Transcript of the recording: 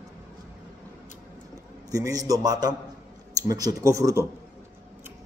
Θυμίζει ντομάτα με εξωτικό φρούτο.